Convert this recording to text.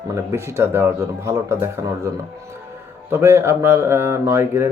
মানে বেশিটা দেওয়ার জন্য, ভালোটা দেখানোর জন্য। তবে আপনার 9 গ্রেন।